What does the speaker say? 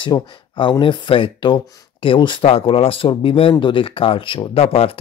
Ha un effetto che ostacola l'assorbimento del calcio da parte